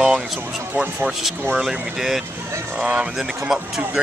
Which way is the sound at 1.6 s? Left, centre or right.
Centre.